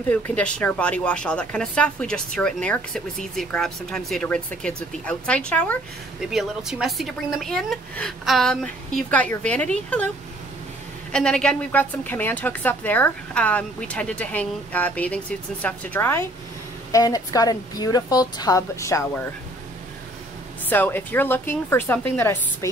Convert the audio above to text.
Shampoo, conditioner, body wash, all that kind of stuff. We just threw it in there because it was easy to grab. Sometimes we had to rinse the kids with the outside shower. It'd be a little too messy to bring them in. You've got your vanity. Hello. And then again, we've got some command hooks up there. We tended to hang bathing suits and stuff to dry. And it's got a beautiful tub shower. So if you're looking for something that has space